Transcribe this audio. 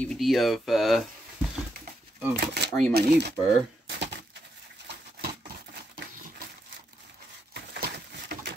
DVD of Are You My Neighbor?